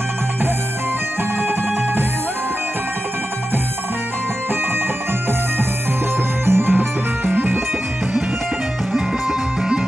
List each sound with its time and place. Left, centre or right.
6.4 s music: right